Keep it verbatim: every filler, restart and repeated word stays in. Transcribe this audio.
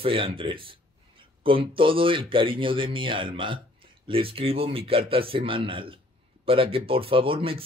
Andrés, con todo el cariño de mi alma, le escribo mi carta semanal para que por favor me